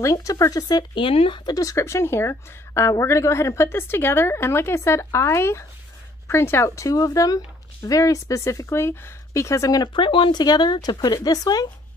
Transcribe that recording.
Link to purchase it in the description here. We're going to go ahead and put this together. And like I said, I print out two of them very specifically because I'm going to print one together to put it this way.